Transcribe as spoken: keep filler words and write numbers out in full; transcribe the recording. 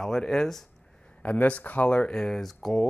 It is. And this color is gold.